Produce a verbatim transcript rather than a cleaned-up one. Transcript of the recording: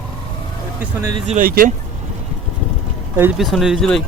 পিছনের ইজি বাইকে, এই যে পিছনের ইজি বাইক।